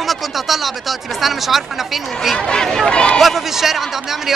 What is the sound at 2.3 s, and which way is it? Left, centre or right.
Speech, centre.